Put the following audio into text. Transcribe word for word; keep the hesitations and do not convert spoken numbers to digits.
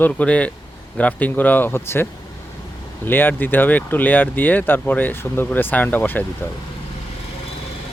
করে গ্রাফটিং করা হচ্ছে। লেয়ার দিতে হবে, একটু লেয়ার দিয়ে তারপরে সুন্দর করে সায়নটা বসায় দিতে হবে।